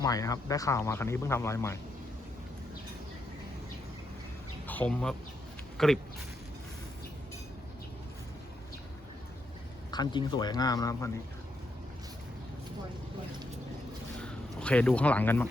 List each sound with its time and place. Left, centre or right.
0.0 s speech: centre
4.6 s speech: centre
9.9 s speech: centre
14.2 s speech: centre